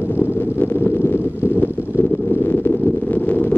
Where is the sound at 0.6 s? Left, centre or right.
Left.